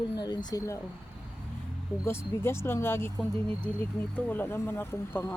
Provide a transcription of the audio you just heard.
Na rin sila, oh. Hugas bigas lang lagi kong dinidilig nito. Wala naman akong pang.